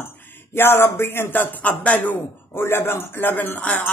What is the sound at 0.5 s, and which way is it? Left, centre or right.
Speech, left.